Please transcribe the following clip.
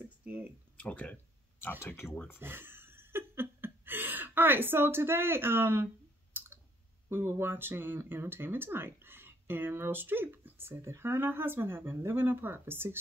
68. Okay. I'll take your word for it. All right. So today, we were watching Entertainment Tonight, and Meryl Streep said that her and her husband have been living apart for 6